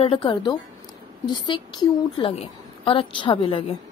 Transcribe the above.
कर दो, जिससे क्यूट लगे और अच्छा भी लगे।